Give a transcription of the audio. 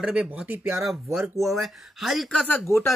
पे बहुत ही प्यारा वर्क हुआ हुआ है, हल्का सा गोटा।